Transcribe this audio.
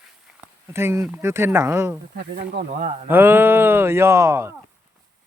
Twb thaij nam. Yog.